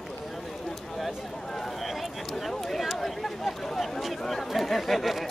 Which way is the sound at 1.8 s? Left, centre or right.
Centre.